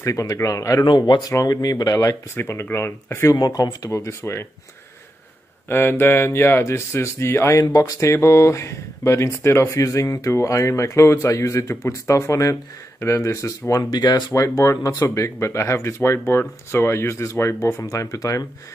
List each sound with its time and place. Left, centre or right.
0.0 s speech: left
0.8 s speech: left
1.5 s speech: left
2.0 s speech: left
3.3 s speech: left
4.0 s speech: left
5.7 s speech: left
7.6 s speech: left
13.9 s speech: left
14.3 s speech: left